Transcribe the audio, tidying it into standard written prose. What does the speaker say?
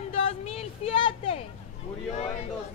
En 2007. Murió en